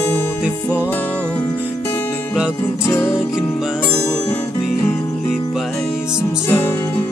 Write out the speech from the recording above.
แต่ฟ้องขุดเรื่องราวของเธอขึ้นมาวนเวียนเรื่อยไปซ้ำๆ